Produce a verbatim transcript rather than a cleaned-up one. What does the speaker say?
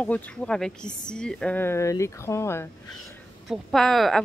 Retour avec ici euh, l'écran euh, pour pas avoir